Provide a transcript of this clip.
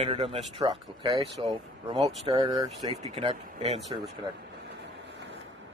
On this truck, okay? So remote starter, safety connect, and service connect.